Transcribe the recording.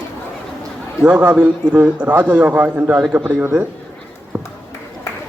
யோகாவில் இது ராஜ யோகா என்று அழைக்கப்படுகிறது.